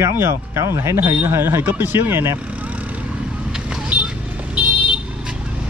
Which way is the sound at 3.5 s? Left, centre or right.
Centre.